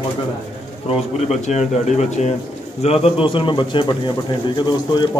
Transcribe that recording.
फिरोजपुरी बच्चे हैं, टैडी बच्चे हैं, ज़्यादातर दोस्तों में बच्चे हैं, पट्टियाँ पट्टे हैं, ठीक है दोस्तों। ये।